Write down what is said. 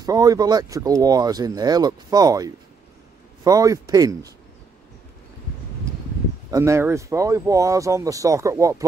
Five electrical wires in there, look, five. Five pins. And there is five wires on the socket what